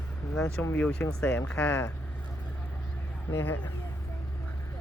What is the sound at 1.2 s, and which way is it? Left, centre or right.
Speech, left.